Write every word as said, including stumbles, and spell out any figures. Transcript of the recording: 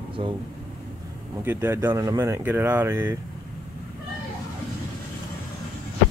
So I'm gonna get that done in a minute and get it out of here.